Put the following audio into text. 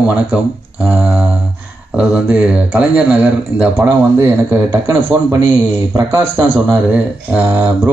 வணக்கம். அதாவது வந்து கலைஞர் நகர் இந்த படம் வந்து எனக்கு டக்குன்னு ஃபோன் பண்ணி பிரகாஷ் தான் சொன்னார், ப்ரோ.